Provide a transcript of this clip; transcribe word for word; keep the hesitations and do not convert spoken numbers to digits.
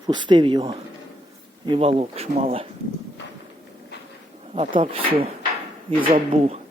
Пустив його і валок шмале. А так все, і забув.